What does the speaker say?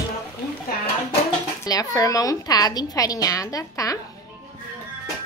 Untada. Olha, a forma untada, enfarinhada, tá?